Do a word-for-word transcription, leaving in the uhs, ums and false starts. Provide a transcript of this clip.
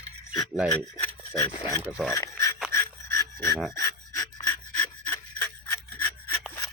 สิบไร่ใส่สามกระสอบ นี่นะฮะ